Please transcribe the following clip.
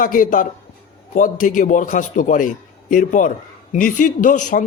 তাকে তার পদ থেকে বরখাস্ত করে। এরপর নিষিদ্ধ।